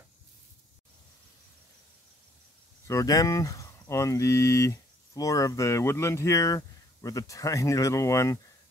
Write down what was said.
So again, on the floor of the woodland here with a tiny little one.